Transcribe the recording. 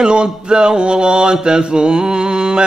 التوراة ثم.